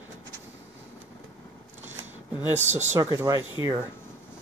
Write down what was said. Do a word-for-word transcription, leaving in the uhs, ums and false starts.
In this circuit right here.